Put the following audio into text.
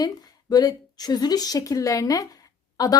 Böyle çözülüş şekillerine adapte.